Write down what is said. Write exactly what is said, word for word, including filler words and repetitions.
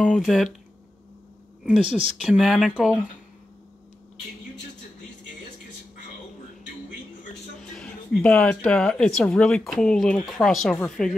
That this is canonical. Can you just at least ask us how we're doing or something? You know, but uh, it's a really cool little crossover figure.